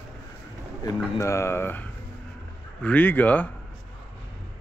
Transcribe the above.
In Riga.